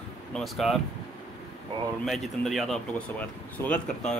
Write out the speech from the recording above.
नमस्कार, और मैं जितेंद्र यादव आप लोगों का स्वागत करता हूँ।